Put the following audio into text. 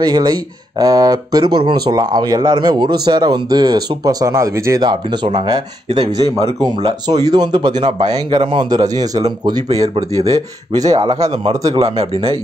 சேவைகளை பெறுபவர்கள்னு சொல்லலாம். அவங்க எல்லாருமே ஒரு சேர வந்து சூப்பர் ஸ்டார்னா அது விஜய் தான் அப்படின்னு சொன்னாங்க. இதை விஜய் மறுக்கவும் இல்லை. ஸோ இது வந்து பார்த்தீங்கன்னா பயங்கரமாக வந்து ரஜினி செல்லும் கொதிப்பை ஏற்படுத்தியது. விஜய் அழகாக அதை மறுத்துக்கலாமே அப்படின்னு.